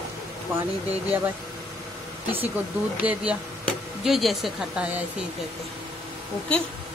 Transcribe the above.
पानी दे दिया भाई, किसी को दूध दे दिया, जो जैसे खाता है ऐसे ही देते हैं। ओके।